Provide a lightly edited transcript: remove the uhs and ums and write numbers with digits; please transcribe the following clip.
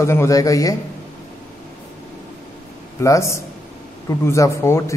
हो जाएगा ये, प्लस 2 2 ज़ा 4, 3।